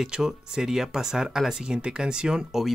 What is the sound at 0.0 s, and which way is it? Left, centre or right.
Speech, centre.